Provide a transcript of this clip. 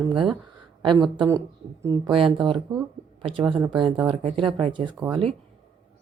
కదా, అవి మొత్తం పోయేంత వరకు, పచ్చివాసన పోయేంత వరకు అయితే ఇలా ఫ్రై చేసుకోవాలి.